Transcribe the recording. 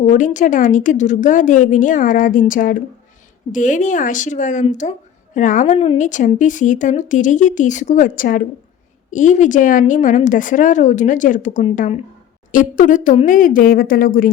ఓడించడానికి దుర్గాదేవిని ఆరాధించాడు. దేవి ఆశీర్వాదంతో రావణుణ్ణి చంపి సీతను తిరిగి తీసుకువచ్చాడు. ఈ విజయాన్ని మనం దసరా రోజున జరుపుకుంటాం. ఇప్పుడు 9 దేవతల గురించి.